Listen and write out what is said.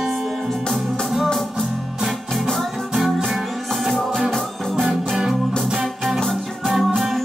Why you gotta be so rude? Don't you know?